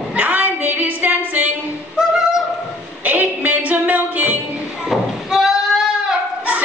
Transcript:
9 ladies dancing. 8 maids a milking.